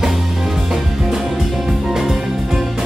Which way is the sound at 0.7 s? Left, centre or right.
Centre.